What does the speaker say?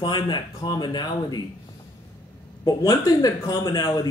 Find that commonality. But one thing that commonality